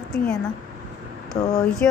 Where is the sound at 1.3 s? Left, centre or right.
Left.